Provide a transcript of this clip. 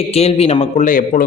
கேள்வி நமக்குள்ள எப்பொழுதும்.